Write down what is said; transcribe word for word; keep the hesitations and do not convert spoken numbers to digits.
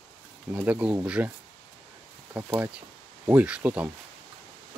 Надо глубже копать. Ой, что там?